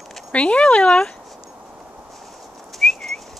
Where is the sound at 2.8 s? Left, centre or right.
Centre.